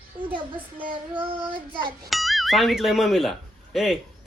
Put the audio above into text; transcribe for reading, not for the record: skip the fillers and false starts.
उद्यापासून रोज जाते. सांगितलंय मम्मीला. ए.